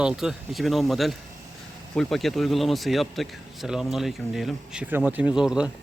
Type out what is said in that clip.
6 2010 model full paket uygulaması yaptık. Selamun aleyküm diyelim. Şifrematimiz orada.